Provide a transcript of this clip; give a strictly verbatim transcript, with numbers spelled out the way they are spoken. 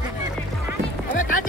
હવે.